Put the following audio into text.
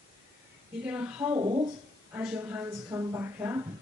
You're going to hold as your hands come back up.